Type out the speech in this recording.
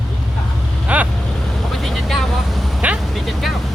อ่ะ เอาไป479พอ ฮะ 479